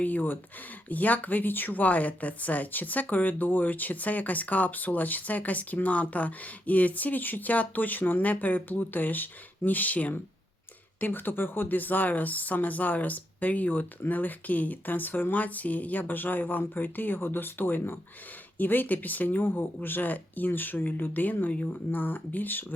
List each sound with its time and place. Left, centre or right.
0.0 s speech: left
11.0 s speech: left
21.5 s speech: left
21.9 s speech: left